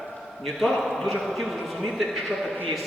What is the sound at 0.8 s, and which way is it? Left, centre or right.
A man's voice, centre.